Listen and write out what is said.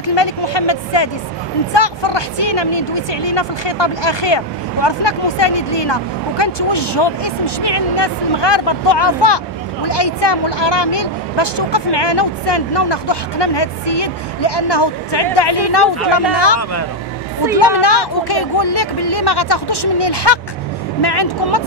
الملك محمد السادس، انت فرحتينا منين دويتي علينا في الخطاب الأخير وعرفناك مساند لينا، وكنتوجهوا باسم جميع الناس المغاربة الضعفاء والايتام والارامل باش توقف معنا وتساندنا وناخذوا حقنا من هذا السيد، لأنه تعدى علينا وظلمنا وكيقول لك باللي ما غتاخذوش مني الحق، ما عندكم ما.